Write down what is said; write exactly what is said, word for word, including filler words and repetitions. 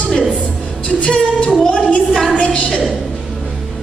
To turn toward his direction.